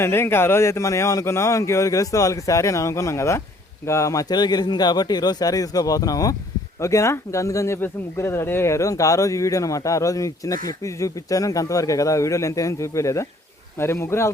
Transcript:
అండి ఇంకా ఆ రోజు అయితే మనం ఏమనుకున్నాం, ఇంకెవరు గెలిస్తే వాళ్ళకి శారీ అని అనుకున్నాం కదా. ఇంకా మా చెల్లెలు గెలిచింది కాబట్టి ఈరోజు శారీ తీసుకోబోతున్నాము, ఓకేనా. ఇంకా అందుకని చెప్పేసి ముగ్గురు అయితే రెడీ అయ్యారు. ఇంకా ఆ రోజు వీడియో అనమాట. ఆ రోజు మీకు చిన్న క్లిప్ చూపించాను, ఇంక అంతవరకే కదా. ఆ వీడియోలో ఎంత ఏం చూపించలేదు. మరి ముగ్గురు.